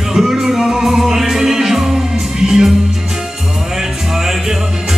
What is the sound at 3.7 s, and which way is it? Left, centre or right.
Music, centre.